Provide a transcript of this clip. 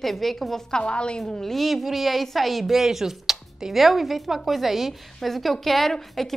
TV que eu vou ficar lá lendo um livro e é isso aí, beijos. Entendeu? Inventa uma coisa aí, mas o que eu quero é que